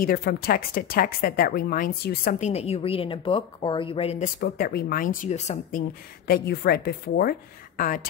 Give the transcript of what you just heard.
Either from text to text that reminds you something that you read in a book or you read in this book that reminds you of something that you've read before.